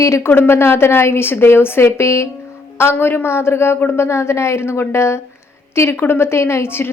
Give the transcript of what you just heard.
തിരുക്കുടുംബനാഥനായ വിശുദ്ധ യൗസേപ്പേ, അങ്ങൊരു മാതൃകാ കുടുംബനാഥനായിരുന്നു കൊണ്ട് തിരുക്കുടുംബത്തെ നയിച്ചിരുന്നു.